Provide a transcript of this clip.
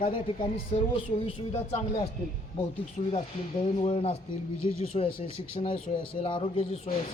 एखाद्या ठिकाणी सर्व सोयीसुविधा चांगल्या असतील, भौतिक सुविधा असतील, दळणवळण असतील, विजेची सोय असेल, शिक्षणाची सोय असेल, आरोग्याची सोय असेल.